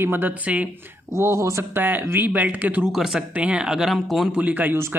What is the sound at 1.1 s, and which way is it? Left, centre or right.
Speech, right.